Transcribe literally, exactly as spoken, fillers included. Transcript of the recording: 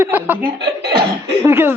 Because.